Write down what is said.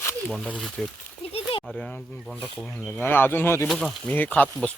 बोंडा बघितले. अरे, बोंडा खाऊन आणि अजून हो ते बघा, मी हे खात बसतो.